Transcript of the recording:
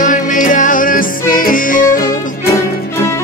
Made out of steel.